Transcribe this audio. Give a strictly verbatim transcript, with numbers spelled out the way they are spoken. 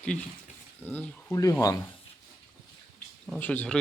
Який е, хуліган. Ну, щось гризе.